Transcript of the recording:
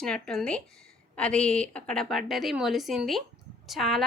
నట్టుంది. అది అక్కడ పడ్డది, మొలిసింది చాలా.